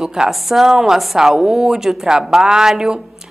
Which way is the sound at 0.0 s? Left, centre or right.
Centre.